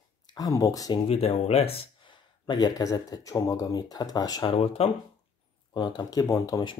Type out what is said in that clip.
Unboxing videó lesz. Megérkezett egy csomag, amit hát vásároltam. Gondoltam, kibontom és